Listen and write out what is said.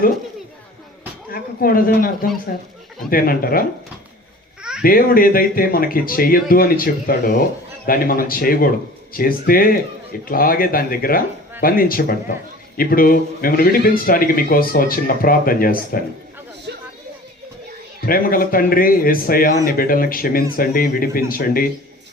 తాకకూడదు అని అర్థం సార్. అంతేనంటారా? దేవుడు ఏదైతే మనకి చెయ్యొద్దు అని చెప్తాడో దాన్ని మనం చేయకూడదు. చేస్తే ఇట్లాగే దాని దగ్గర బంధించబడతాం. ఇప్పుడు మిమ్మల్ని విడిపించడానికి మీకోసం చిన్న ప్రార్థన చేస్తాను. ప్రేమగల తండ్రి యేసయ్యా, నీ బిడ్డలను క్షమించండి, విడిపించండి.